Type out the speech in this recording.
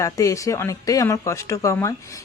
রাতে এসে অনেকটাই আমার কষ্ট কম হয়।